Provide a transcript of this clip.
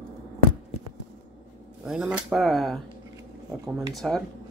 Ahí nada más para comenzar.